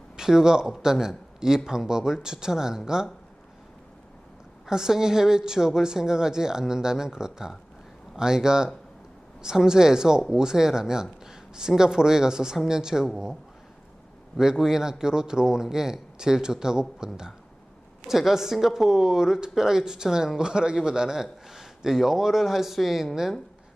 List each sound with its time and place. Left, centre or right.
0.2 s speech: centre
4.6 s speech: centre
14.3 s speech: centre